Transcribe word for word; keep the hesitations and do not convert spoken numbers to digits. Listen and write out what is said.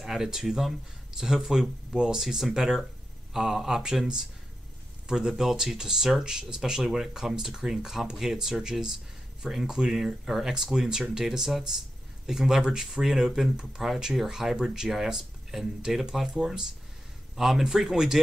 Added to them. So hopefully we'll see some better uh, options for the ability to search, especially when it comes to creating complicated searches for including or excluding certain data sets. They can leverage free and open proprietary or hybrid G I S and data platforms. Um, and frequently data